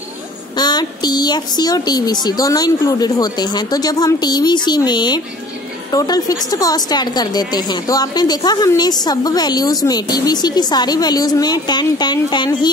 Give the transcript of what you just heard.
TFC और TVC दोनों included होते हैं। तो जब हम TVC में total fixed cost add कर देते हैं तो आपने देखा हमने सब वैल्यूज में TVC की सारी वैल्यूज में 10 10 10 ही।